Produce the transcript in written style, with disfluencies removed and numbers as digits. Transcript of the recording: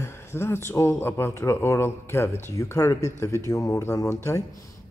That's all about the oral cavity. You can repeat the video more than one time.